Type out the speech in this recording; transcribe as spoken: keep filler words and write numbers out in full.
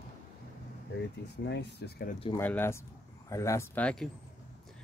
Everything's nice. Just gotta do my last my last vacuum.